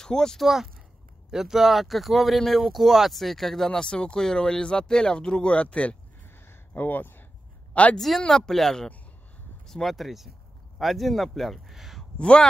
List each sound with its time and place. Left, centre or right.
0.0 s speech: centre
0.4 s speech: centre; by 5.9 s left
6.2 s a sound: left
6.8 s speech: left
7.7 s speech: left
8.3 s speech: centre
12.0 s a sound: centre